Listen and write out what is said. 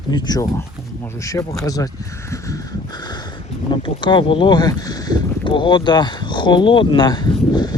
Нічого. Можу ще показати. Ну, поки вологе, погода холодна.